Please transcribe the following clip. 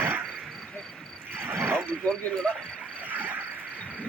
Lan bu zor geliyor lan.